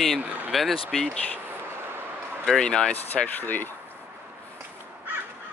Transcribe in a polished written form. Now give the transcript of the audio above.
In Venice Beach, very nice. It's actually